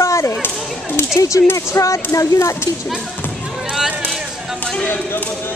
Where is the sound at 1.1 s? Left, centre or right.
Left.